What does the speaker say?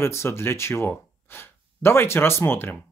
Для чего? Давайте рассмотрим.